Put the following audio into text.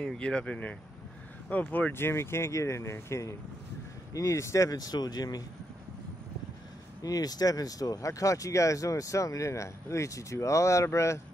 Even get up in there. Oh, poor Jimmy can't get in there, can you? You need a stepping stool, Jimmy. You need a stepping stool. I caught you guys doing something, didn't I? Look at you two, all out of breath.